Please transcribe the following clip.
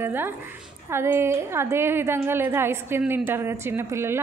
కదా, అదే విధంగా లేదా ఐస్ క్రీమ్ తింటారు కదా చిన్నపిల్లలు.